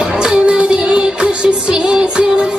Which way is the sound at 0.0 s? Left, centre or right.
Centre.